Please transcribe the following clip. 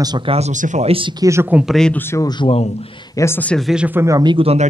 Na sua casa, você fala: "Esse queijo eu comprei do seu João, essa cerveja foi meu amigo do andar."